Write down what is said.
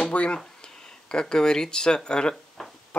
Пробуем, как говорится,